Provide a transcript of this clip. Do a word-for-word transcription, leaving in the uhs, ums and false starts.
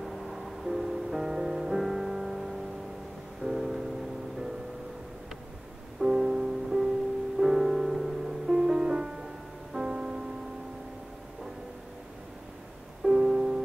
(no speech)